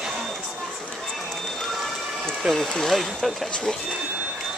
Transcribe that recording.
Filming from the don't catch me.